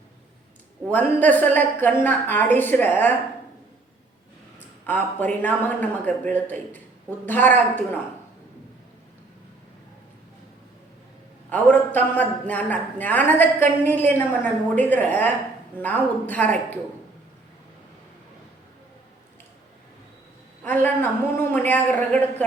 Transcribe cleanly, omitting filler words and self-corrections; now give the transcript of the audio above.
ಒಂದು ಸಲ ಕಣ್ಣು ಆಡಿಸ್ರೆ ಆ ಪರಿಣಾಮ ನಮಗೆ ಬೀಳ್ತೈತಿ, ಉದ್ಧಾರ ಆಗ್ತೀವಿ ನಾವು. ಅವರು ತಮ್ಮ ಜ್ಞಾನದ ಕಣ್ಣಿಲಿ ನಮ್ಮನ್ನು ನೋಡಿದ್ರೆ ನಾವು ಉದ್ಧಾರ ಆಕ್ಕೇವು. ಅಲ್ಲ, ನಮ್ಮೂ ಮನ್ಯಾಗ ರಗಡ್.